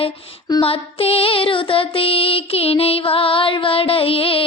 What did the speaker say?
மத்தேருத தீக்கிணை வாழ்வடையே.